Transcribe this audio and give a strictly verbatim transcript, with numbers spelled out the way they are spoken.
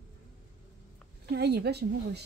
Cái gì bác sĩ mua.